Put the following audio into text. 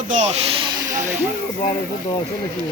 10। 1210 হলে কি?